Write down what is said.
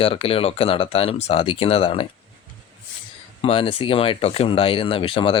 ചേർക്കലുകളൊക്കെ നടത്താനും സാധിക്കുന്നതാണ്. മാനസികമായിട്ടൊക്കെ ഉണ്ടായിരുന്ന വിഷമത.